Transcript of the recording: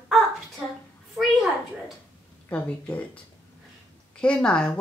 Up to 300. Very good. Kirnaya,